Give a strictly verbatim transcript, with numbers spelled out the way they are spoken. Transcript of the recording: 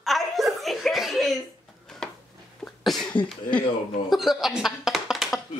Are you serious? Hell no.